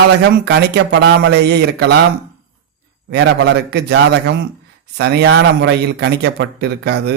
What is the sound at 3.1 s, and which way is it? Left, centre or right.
Speech, right.